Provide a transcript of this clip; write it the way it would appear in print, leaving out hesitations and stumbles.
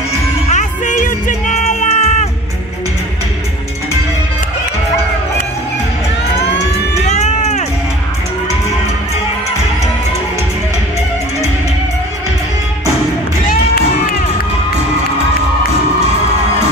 I see you, Janaea. Yes.